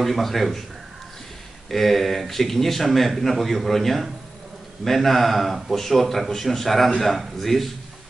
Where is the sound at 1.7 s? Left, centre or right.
Centre.